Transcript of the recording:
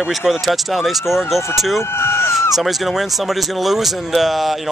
We score the touchdown, they score and go for two. Somebody's going to win, somebody's going to lose, and you know.